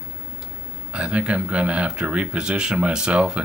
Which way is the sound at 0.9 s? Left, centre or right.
Right.